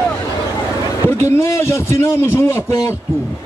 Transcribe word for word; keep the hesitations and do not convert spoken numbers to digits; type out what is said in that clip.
Porque nós assinamos um acordo.